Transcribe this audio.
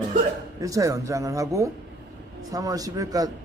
1차 연장을 하고 3월 10일까지.